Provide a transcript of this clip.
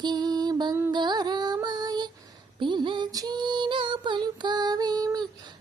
బంగారమాయ పిలచిన పలుకావేమి.